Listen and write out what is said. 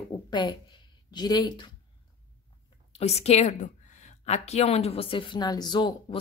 O pé direito, o esquerdo, aqui onde você finalizou,